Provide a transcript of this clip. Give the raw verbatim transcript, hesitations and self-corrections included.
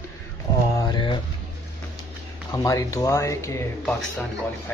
और हमारी दुआ है कि पाकिस्तान क्वालिफाई।